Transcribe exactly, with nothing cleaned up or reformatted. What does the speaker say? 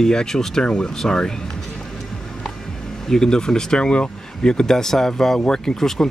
The actual steering wheel, sorry. You can do it from the steering wheel. Vehicle does have uh, working cruise control.